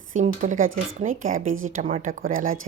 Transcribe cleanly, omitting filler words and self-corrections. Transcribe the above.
సింపుల్గా చేసుకునే క్యాబేజీ టమాటా కూర ఎలా